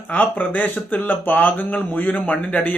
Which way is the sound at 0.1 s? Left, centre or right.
Left.